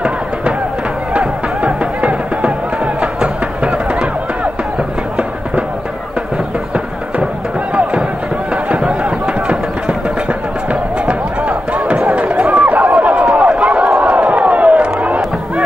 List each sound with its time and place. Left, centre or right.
1.1 s music: centre
8.8 s a sound: centre
10.7 s music: right
12.0 s run: right
14.0 s crowd: right